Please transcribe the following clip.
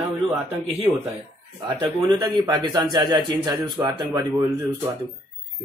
वो आतंक ही होता है। आतंक वो नहीं होता कि पाकिस्तान से आ जाए, चीन से आ जाए, उसको आतंकवादी बोल, उसको आतंक।